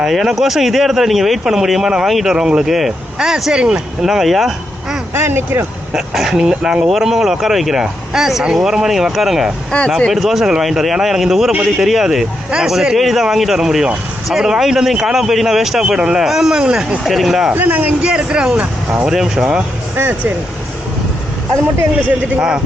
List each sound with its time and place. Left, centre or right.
0.0 s speech: centre
2.3 s speech: centre
5.1 s speech: right
5.9 s speech: centre
9.7 s speech: centre
10.1 s speech: centre
17.0 s speech: centre
17.5 s speech: right
18.0 s speech: centre
20.0 s speech: right
22.4 s speech: centre